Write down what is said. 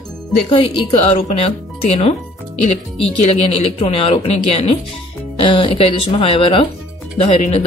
2 එක ආරෝපණයක් තියෙනවා. E කියලා කියන්නේ ඉලෙක්ට්‍රෝන ආරෝපණය කියන්නේ 1.6 වරක් 10 ඍණ.